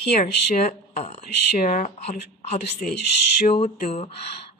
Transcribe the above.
Here, share how to say, show the.